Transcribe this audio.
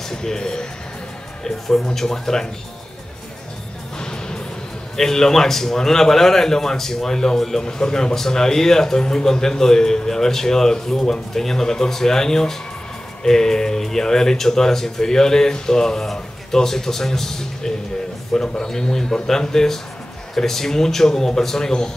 Así que fue mucho más tranqui. Es lo máximo, en una palabra es lo máximo, es lo mejor que me pasó en la vida. Estoy muy contento de haber llegado al club teniendo 14 años y haber hecho todas las inferiores. Todos estos años fueron para mí muy importantes. Crecí mucho como persona y como